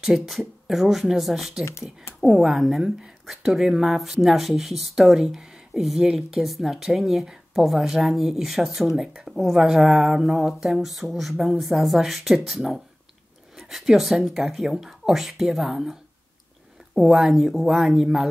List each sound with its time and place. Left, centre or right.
0.0 s speech: centre
1.6 s speech: left
2.1 s speech: centre